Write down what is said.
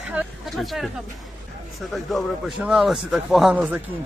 Атмосфера добра. Все так добре починалося і так погано закінчилося.